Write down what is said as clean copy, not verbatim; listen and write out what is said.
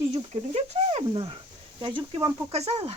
Зубки, ну я чемна. Я зубки вам показала.